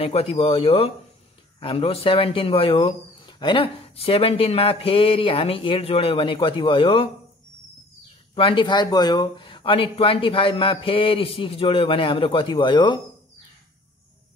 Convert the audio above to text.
कति भयो यो? हाम्रो 17 भयो, हैन? 17 मा फेरि हामी 8 जोड्यौँ भने कति भयो? 25 भयो। अनि 25 मा फेरि 6 जोड्यो भने हाम्रो कति भयो?